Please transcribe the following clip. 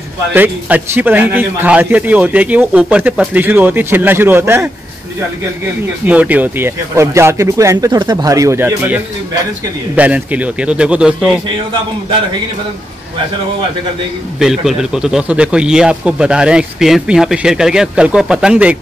तो एक अच्छी पतंग की खासियत ये होती है कि वो ऊपर से पतली शुरू होती है, छिलना शुरू होता है, हल्की हल्की हल्की मोटी होती है और जाके बिल्कुल एंड पे थोड़ा सा भारी हो जाती है। बैलेंस के लिए होती है। तो देखो दोस्तों, सही होता आपको मुद्दा रखेगी नहीं पतंग, ऐसे लोगों को ऐसे कर देगी। बिल्कुल बिल्कुल। तो दोस्तों देखो ये आपको बता रहे हैं, एक्सपीरियंस भी यहाँ पे शेयर करेंगे। कल को पतंग देखते।